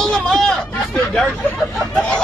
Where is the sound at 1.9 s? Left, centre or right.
Centre.